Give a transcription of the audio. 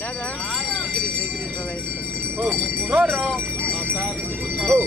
Da, da. Ai grijă, ai grijă la este. Toro!